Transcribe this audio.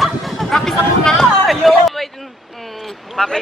Practice na muna. Wait. Bye.